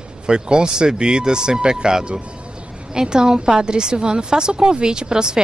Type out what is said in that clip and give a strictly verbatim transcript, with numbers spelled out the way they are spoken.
Foi concebida sem pecado. Então, Padre Silvano, faça o convite para os fiéis.